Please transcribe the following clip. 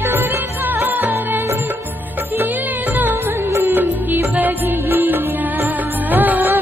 तोरे कारण खिले न मन की बगिया।